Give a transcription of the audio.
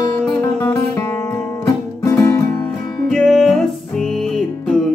Nhớ gì từ.